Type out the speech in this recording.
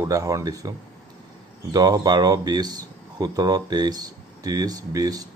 উদাহৰণ দিছোঁ: 10, 12, 20, 17, 23, 30, 20।